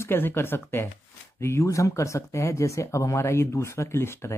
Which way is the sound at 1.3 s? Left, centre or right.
Left.